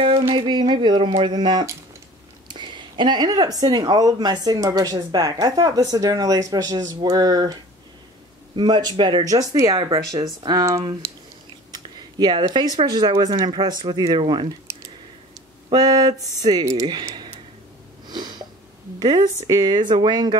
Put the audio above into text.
Maybe a little more than that. And I ended up sending all of my Sigma brushes back. I thought the Sedona Lace brushes were much better, just the eye brushes. Yeah, the face brushes, I wasn't impressed with either one. Let's see. This is a Wayne